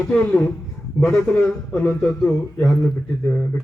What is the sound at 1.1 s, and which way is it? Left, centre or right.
A man's voice, centre.